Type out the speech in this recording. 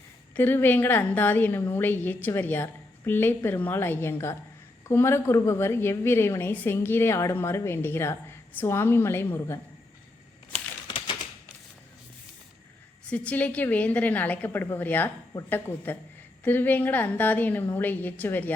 திருவேங்கட அந்தாதி என்னும் நூலை இயற்றியவர் யார்? பிள்ளை பெருமாள் ஐயங்கார். குமரகுருபரர் எவ்விறைவனை செங்கீரை ஆடுமாறு வேண்டுகிறார்? சுவாமிமலை முருகன். சிற்றிலக்கிய வேந்தர் என அழைக்கப்படுபவர் யார்? ஒட்டக்கூத்தர். திருவேங்கட அந்தாதி என்னும் நூலை இயற்றியவர் யார்?